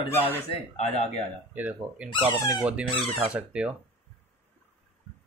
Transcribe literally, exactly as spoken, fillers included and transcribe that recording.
आगे से आजा, आगे आजा। ये देखो, इनको आप अपनी गोदी में भी बिठा सकते हो।